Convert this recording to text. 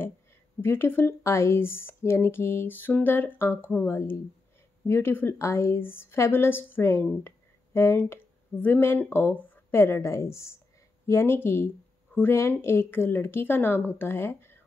Beautiful eyes यानी कि सुंदर आँखों वाली, beautiful eyes, fabulous friend and women of paradise, यानी कि हुरैन एक लड़की का नाम होता है।